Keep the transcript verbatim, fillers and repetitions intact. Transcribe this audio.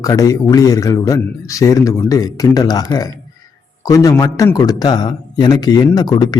கடை ஊழியர்களுடன் சேர்ந்து கொண்டு கிண்டலாக, கொஞ்சம் மட்டன் கொடுத்தா எனக்கு என்ன கொடுப்பீ?